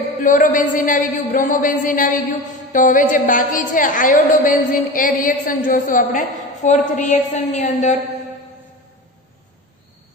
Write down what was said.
Chlorobenzene આવી ગયું, બ્રોમોબેન્ઝિન આવી ગયું. તો હવે જે બાકી છે આયોડોબેન્ઝિન, એ રિએક્શન જોશું આપણે ફોર્થ રિએક્શનની અંદર.